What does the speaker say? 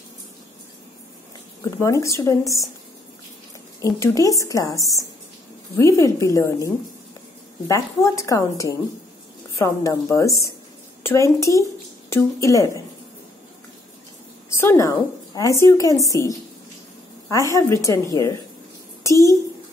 Good morning, students. In today's class, we will be learning backward counting from numbers 20 to 11. So now, as you can see, I have written here T.